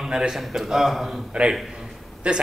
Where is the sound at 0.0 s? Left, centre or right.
Centre.